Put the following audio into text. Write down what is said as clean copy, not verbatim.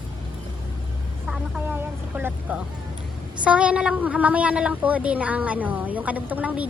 Sa ano kaya yan si kulot ko? So, ayan na lang, mamaya na lang po din ang ano, yung kadugtong ng video.